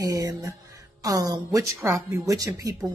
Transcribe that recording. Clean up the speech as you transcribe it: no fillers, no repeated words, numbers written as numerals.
And witchcraft, bewitching people.